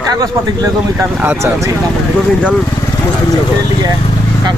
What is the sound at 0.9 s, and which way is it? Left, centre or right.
Speech, right.